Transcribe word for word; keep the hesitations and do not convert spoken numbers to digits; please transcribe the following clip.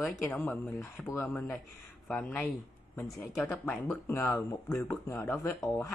Với channel mình, mình là Happy Mình đây. Và hôm nay mình sẽ cho các bạn bất ngờ, một điều bất ngờ đối với o.